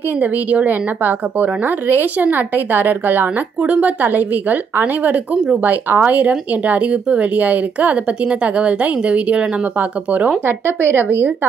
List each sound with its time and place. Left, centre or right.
0.2 s a woman's voice: right
10.4 s a woman's voice: right